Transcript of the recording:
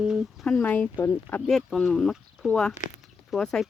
พันธุ์ใหม่ ตอนอัปเดตตอนหมากถั่ว ถั่วใส่